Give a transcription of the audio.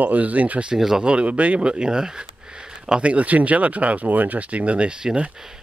Not as interesting as I thought it would be, but you know, I think the Tingella Trail's more interesting than this, you know.